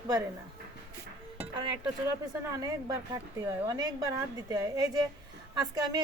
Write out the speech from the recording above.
পারে না, কারণ একটা চুলার পিছনে অনেকবার খাটতে হয়, অনেকবার হাত দিতে হয়। এই যে আজকে আমি।